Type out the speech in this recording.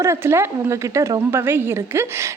தூரத்தில் உங்ககிட்ட ரொம்பவே இருக்குது.